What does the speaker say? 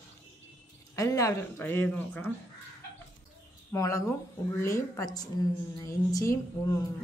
എല്ലാവരും ട്രൈ ചെയ്ത് നോക്കണം. മുളകും ഉള്ളിയും ഇഞ്ചിയും.